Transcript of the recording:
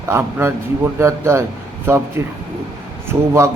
আপনার জীবনযাত্রায় সবচেয়ে সৌভাগ্য।